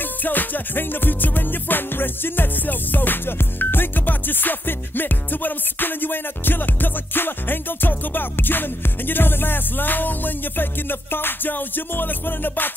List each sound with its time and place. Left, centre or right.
0.0 s music: left